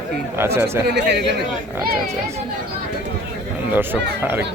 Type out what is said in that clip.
আচ্ছা আচ্ছা আচ্ছা আচ্ছা। দর্শক, আর।